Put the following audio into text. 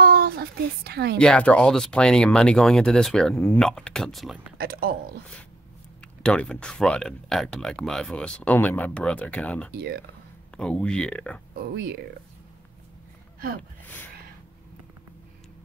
All of this time. Yeah, after all this planning and money going into this, we are not canceling. At all. Don't even try to act like my voice. Only my brother can. Yeah. Oh, yeah. Oh, yeah. Oh, whatever.